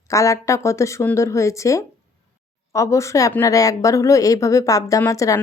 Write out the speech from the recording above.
কালারটা কত সুন্দর হয়েছে। অবশ্যই আপনারা একবার হলো এইভাবে পাবদা মাছ রান্না।